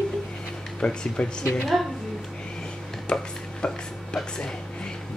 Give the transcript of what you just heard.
Bugsy, Bugsy. Bugsy, Bugsy, Bugsy.